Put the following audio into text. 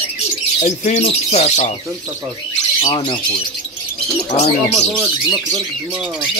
2019. 2019. أنا خويا. أنا قد ما كبر قد ما.